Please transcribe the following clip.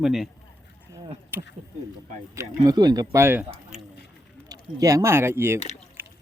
มื้อนี้ คืนก็ไปแจ้ง เมื่อคืนก็ไป แจ้งมาก็อีก